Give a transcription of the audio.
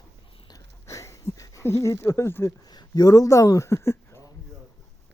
Yiğit öldü. Yoruldu ama.